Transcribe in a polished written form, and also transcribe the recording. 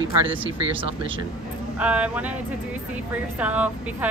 Be part of the SeaForYourself mission? I wanted to do SeaForYourself because